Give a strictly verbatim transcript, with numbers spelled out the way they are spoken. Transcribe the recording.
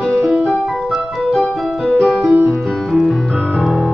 (no speech)